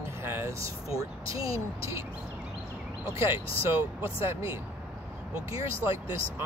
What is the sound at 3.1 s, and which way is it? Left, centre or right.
Speech, right.